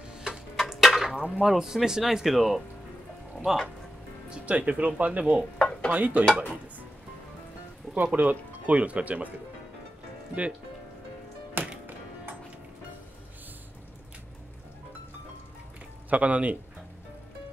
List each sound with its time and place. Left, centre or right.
0.1 s tick-tock: centre
0.6 s a sound: centre
1.4 s speech: centre
4.3 s speech: right
5.6 s stir: centre
5.9 s speech: right
7.9 s speech: right
11.6 s music: right
16.1 s speech: right